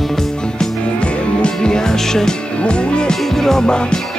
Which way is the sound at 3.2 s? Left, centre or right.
Centre.